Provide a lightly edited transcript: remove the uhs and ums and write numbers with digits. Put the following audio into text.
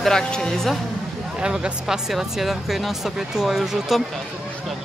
Drakče iza. Evo ga spasilac jedan koji non stop je tu ovaj u žutom.